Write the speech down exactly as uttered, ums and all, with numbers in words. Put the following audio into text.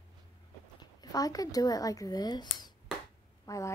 If I could do it like this, my life.